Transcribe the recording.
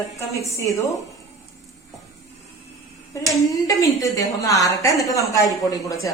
ഒക്കെ മിക്സ് ചെയ്തു. ഒരു 2 മിനിറ്റ് ഇദ്ദേഹം ഒന്ന് ആറട്ടെ, എന്നിട്ട് നമുക്ക് അരിപ്പൊടിയും കൂടെ ചേർക്കാം.